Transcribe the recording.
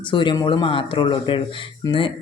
സൂര്യമോള് മാത്രമേ ഉള്ളൂ കേട്ടോ ഇന്ന്.